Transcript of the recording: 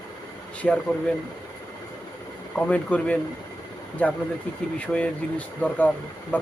Share করবেন, comment করবেন যে আপনাদের কী কী বিষয়ের জিনিস দরকার বা।